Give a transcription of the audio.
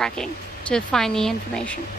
Tracking to find the information.